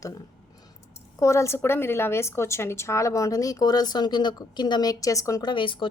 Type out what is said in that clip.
Corals కూడా మీరు ఇలా వేసుకోవచ్చు అండి, చాలా బాగుంటుంది. ఈ కోరల్స్ కింద కింద మేక్ చేసుకొని కూడా వేసుకోవచ్చు.